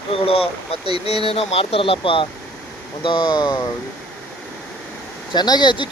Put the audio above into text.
ಮತ್ತು ಇನ್ನೇನೇನೋ ಮಾಡ್ತಾರಲ್ಲಪ್ಪ, ಒಂದು ಚೆನ್ನಾಗಿ.